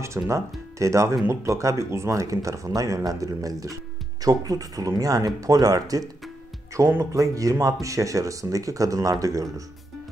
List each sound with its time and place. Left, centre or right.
0.0 s speech: right
6.9 s speech: right